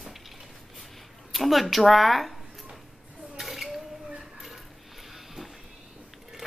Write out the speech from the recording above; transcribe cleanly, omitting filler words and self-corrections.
I look dry.